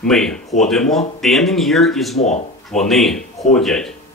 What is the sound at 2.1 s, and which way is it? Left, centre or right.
Speech, centre.